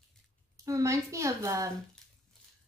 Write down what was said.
It reminds me of